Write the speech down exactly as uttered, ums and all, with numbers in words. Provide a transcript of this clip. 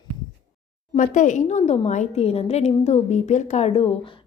ಮತ್ತು ಇನ್ನೊಂದು ಮಾಹಿತಿ ಏನಂದರೆ, ನಿಮ್ಮದು B P L card.